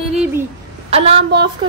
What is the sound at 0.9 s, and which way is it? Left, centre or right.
Speech, centre.